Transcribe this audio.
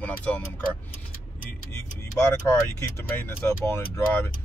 When I'm selling them a car. You buy the car, you keep the maintenance up on it, drive it.